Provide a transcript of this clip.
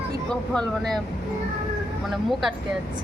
কি কপাল, মানে মানে মুখ আটকে যাচ্ছে।